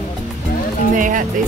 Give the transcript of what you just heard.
And they